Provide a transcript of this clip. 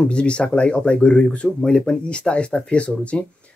Visit भिसाको लागि apply गरिरहेको छु। मैले पनि यस्ता यस्ता फेसहरू चाहिँ।